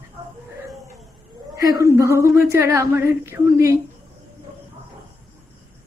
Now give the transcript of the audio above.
এখন বাবা মা ছাড়া আমার আর কেউ নেই।